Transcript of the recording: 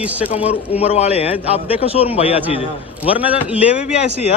से कम उम्र वाले हैं। आप देखो शोरूम भाई आ चीज, वरना लेवे भी ऐसी है।